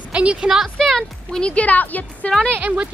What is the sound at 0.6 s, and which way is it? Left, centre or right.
Speech, centre.